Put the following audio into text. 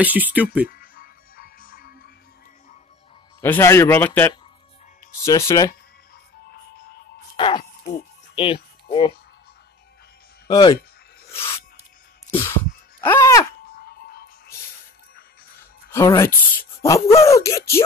You stupid. That's how you run like that? Seriously? Ah. Oh. Hey. Ah! Alright, I'm gonna get you.